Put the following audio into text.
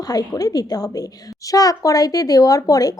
High করে দিতে হবে। শাক কড়াইতে দেওয়ার পরে।